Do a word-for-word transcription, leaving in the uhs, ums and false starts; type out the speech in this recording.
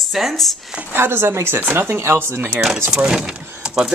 Sense? How does that make sense? Nothing else in here is frozen. But